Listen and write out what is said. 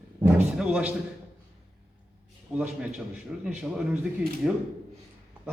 Hepsine ulaştık. Ulaşmaya çalışıyoruz. İnşallah önümüzdeki yıl.